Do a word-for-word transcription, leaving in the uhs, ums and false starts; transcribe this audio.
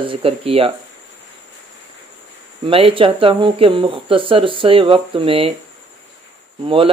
जिक्र किया। मैं ये चाहता हूँ कि मुख्तसर से वक्त में मौला।